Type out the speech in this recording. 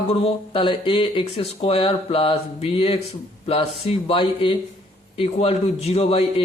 করবো, তাহলে a x square plus b x plus c by a equal to zero by a।